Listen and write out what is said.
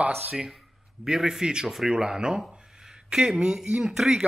Passi, birrificio friulano, che mi intriga.